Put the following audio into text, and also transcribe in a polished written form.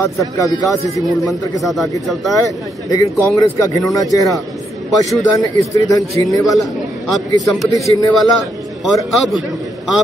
सबका विकास इसी मूल मंत्र के साथ आगे चलता है। लेकिन कांग्रेस का घिनौना चेहरा, पशुधन स्त्रीधन छीनने वाला, आपकी संपत्ति छीनने वाला, और अब।